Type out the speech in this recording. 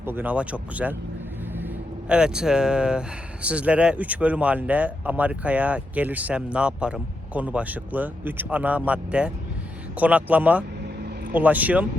Bugün hava çok güzel. Evet, sizlere 3 bölüm halinde Amerika'ya gelirsem ne yaparım konu başlıklı 3 ana madde: konaklama, ulaşım.